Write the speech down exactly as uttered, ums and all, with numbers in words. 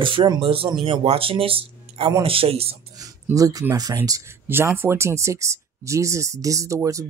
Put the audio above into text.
If you're a Muslim and you're watching this, I want to show you something. Look, my friends, John fourteen six, Jesus, this is the words of